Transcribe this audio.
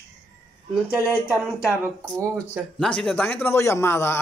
No te le echa mucha cosa. Nancy, te están entrando llamadas.